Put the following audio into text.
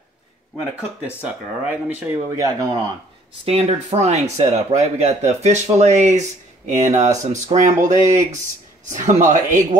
We're gonna cook this sucker, all right? Let me show you what we got going on. Standard frying setup, right? We got the fish fillets and some scrambled eggs, some egg.